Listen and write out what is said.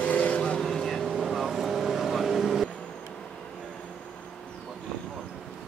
ว่าเลยเนี่ยพวกเรา ก่อน บทลงโทษ